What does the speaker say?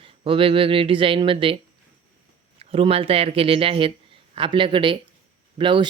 व वेगवेगळी डिझाईनमध्ये रुमाल तयार केलेले आहेत. आपल्याकडे ब्लाऊज.